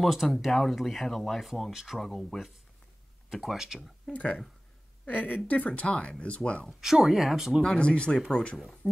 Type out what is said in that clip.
Almost undoubtedly had a lifelong struggle with the question. Okay. A different time as well. Sure, yeah, absolutely. Not as easily approachable.